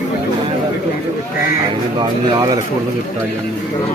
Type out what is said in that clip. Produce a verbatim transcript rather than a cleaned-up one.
അതിന് അന്ന് ആ വിലക്ക് കൊടുത്ത് കിട്ടാൻ.